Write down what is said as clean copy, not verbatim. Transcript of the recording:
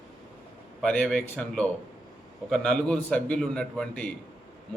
పర్యవేక్షణలో ఒక నలుగురు సభ్యులు ఉన్నటువంటి.